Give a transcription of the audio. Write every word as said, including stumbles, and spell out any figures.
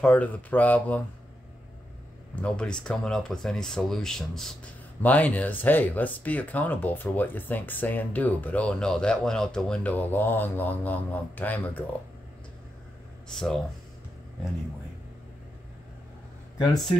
Part of the problem. Nobody's coming up with any solutions. Mine is, hey, let's be accountable for what you think, say, and do. But oh no, that went out the window a long, long, long, long time ago. So, anyway. Gotta sit.